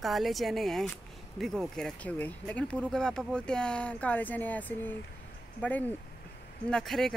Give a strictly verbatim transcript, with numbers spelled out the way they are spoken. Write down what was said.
काले चने हैं भिगो के रखे हुए, लेकिन पुरू के पापा बोलते हैं काले चने ऐसे नहीं, बड़े नखरे।